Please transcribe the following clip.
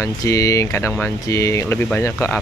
Mancing, kadang mancing, lebih banyak ke.